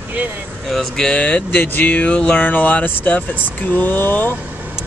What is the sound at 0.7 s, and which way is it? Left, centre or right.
Speech, centre.